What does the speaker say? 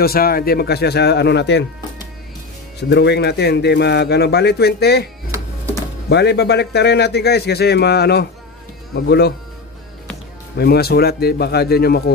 Sa hindi magkasya sa ano natin. Sa drawing natin, hindi mag ano, bali 20. Bali babalik rin natin guys kasi magulo. May mga sulat, di baka diyan nyo makuha.